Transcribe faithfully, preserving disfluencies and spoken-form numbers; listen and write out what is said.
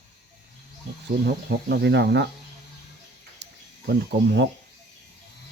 หกศูนย์หกหกเนาะพี่น้องเนาะ เพิ่นกลมหก